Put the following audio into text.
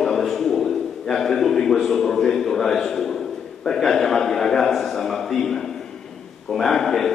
Alle scuole e ha creduto in questo progetto Rai Scuola, perché ha chiamato i ragazzi stamattina, come anche